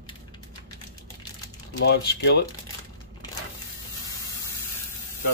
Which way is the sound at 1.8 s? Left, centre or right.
Left.